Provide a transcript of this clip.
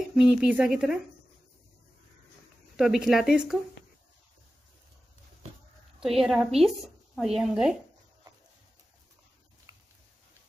Mini pizza की तरह। तो अभी खिलाते हैं इसको। तो ये रहा पीस और ये हम गए।